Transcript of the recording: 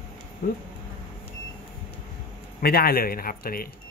ปึ๊บ ไม่ได้เลยนะครับตัวนี้